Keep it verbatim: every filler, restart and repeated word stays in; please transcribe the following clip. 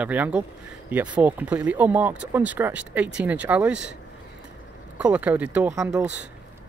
Every angle. You get four completely unmarked, unscratched eighteen inch alloys, colour-coded door handles.